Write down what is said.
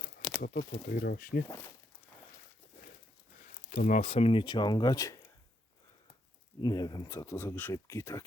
Co to tutaj rośnie? To nosem nie ciągać. Nie wiem, co to za grzybki takie.